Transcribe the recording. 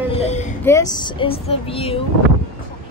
And this is the view.